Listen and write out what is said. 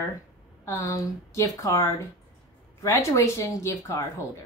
Gift card, graduation gift card holder.